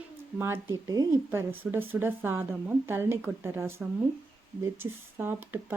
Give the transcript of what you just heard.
மாற்றிட்டு இப்போ சுட சுட சாதமும் தழனி கொட்டை ரசமும் வச்சு சாப்பிட்டு.